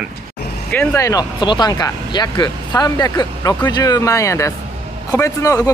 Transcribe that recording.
現在の坪単価約360万円です。個別の動